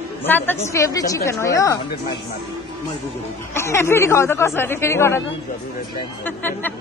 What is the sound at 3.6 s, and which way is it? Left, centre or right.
Speech, centre.